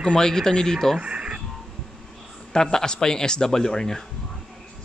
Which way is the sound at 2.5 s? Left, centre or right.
Centre.